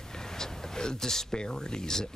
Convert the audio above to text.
Disparities.